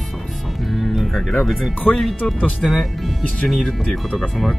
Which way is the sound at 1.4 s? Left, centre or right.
Centre.